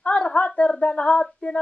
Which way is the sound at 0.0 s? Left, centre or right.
Left.